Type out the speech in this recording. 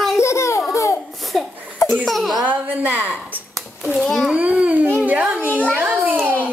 He's loving that. Yeah. Yummy, yummy.